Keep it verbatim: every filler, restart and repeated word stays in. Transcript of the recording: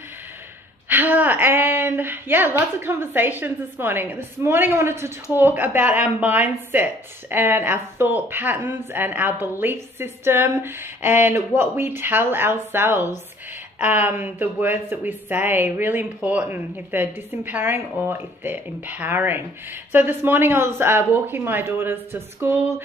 And yeah, lots of conversations this morning. This morning I wanted to talk about our mindset and our thought patterns and our belief system and what we tell ourselves. Um, the words that we say, really important if they're disempowering or if they're empowering. So this morning I was uh, walking my daughters to school.